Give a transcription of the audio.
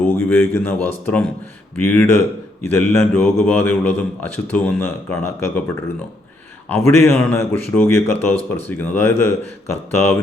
രോഗി ഉപയോഗിക്കുന്ന വസ്ത്രം, വീട്, ഇതെല്ലാം രോഗബാധയുള്ളതും അശുദ്ധവുമെന്ന് കണക്കാക്കപ്പെട്ടിരുന്നു. അവിടെയാണ് കുഷ്ഠരോഗിയെ കർത്താവ് സ്പർശിക്കുന്നത്. അതായത് കർത്താവിന്.